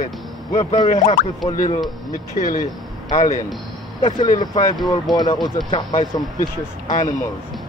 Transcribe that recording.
We're very happy for little Mikaili Allen. That's a little 5-year-old boy that was attacked by some vicious animals.